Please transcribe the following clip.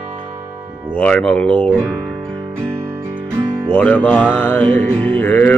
Why, my Lord, what have I